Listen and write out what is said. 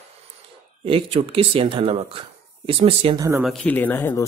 एक चुटकी सेंधा नमक, इसमें सेंधा नमक ही लेना है।